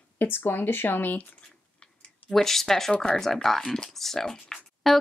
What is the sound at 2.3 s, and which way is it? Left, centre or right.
A woman's voice, centre.